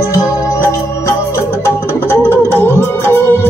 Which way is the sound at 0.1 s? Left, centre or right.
Left.